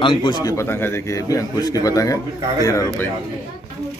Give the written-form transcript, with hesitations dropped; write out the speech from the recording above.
अंकुश की पतंग है, देखिए ये भी अंकुश की पतंग है, 13 रुपये।